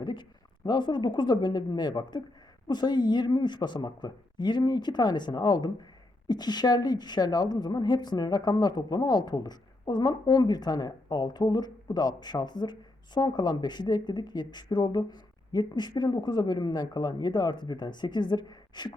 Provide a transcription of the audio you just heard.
Daha sonra 9'la bölünebilmeye baktık. Bu sayı 23 basamaklı. 22 tanesini aldım. İkişerli ikişerli aldığım zaman hepsinin rakamlar toplamı 6 olur. O zaman 11 tane 6 olur. Bu da 66'dır. Son kalan 5'i de ekledik. 71 oldu. 71'in 9'a bölümünden kalan 7 artı 1'den 8'dir. Şık.